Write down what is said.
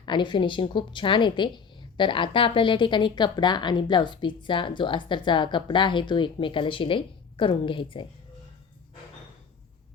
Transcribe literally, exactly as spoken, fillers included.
आणि फिनिशिंग खूप छान येते. तर आता आपल्याला या ठिकाणी कपडा आणि ब्लाऊज पीसचा जो अस्तरचा कपडा आहे तो एकमेकाला शिलाई करून घ्यायचा आहे.